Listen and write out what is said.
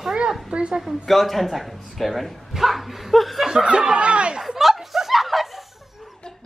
Hurry up, 3 seconds. Go 10 seconds. Okay, ready? Surprise! Mom, shush!